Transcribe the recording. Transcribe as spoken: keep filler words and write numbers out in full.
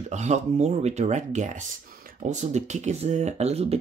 A lot more with the red gas. Also, the kick is uh, a little bit.